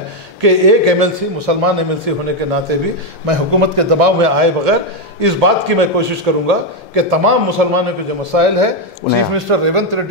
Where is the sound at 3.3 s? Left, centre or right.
Right.